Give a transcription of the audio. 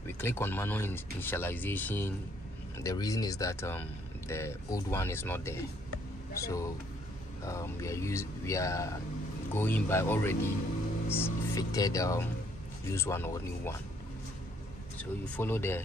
We click on manual initialization. The reason is that the old one is not there, so we are going by already fitted used one or new one. So you follow the